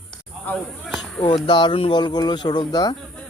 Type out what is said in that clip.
ও দারুণ বল করলো সৌরভ দা।